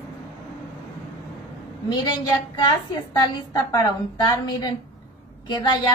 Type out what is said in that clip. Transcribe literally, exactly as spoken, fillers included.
Miren, ya casi está lista para untar, miren, queda ya.